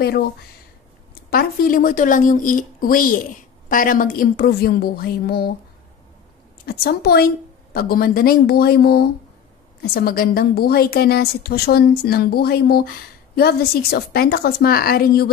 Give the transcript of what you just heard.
Pero parang feeling mo ito lang yung way eh, para mag-improve yung buhay mo. At some point, pag gumanda na yung buhay mo, nasa magandang buhay ka na, sitwasyon ng buhay mo, you have the Six of Pentacles, maaaring you